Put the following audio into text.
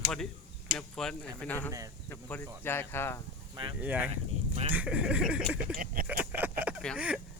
พอดีเนี่ยพอพี่น้องเนี่ยพอดียายค่ะ มา อิหยัง มา เพียง